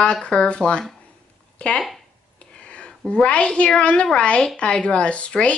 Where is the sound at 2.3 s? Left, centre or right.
Left.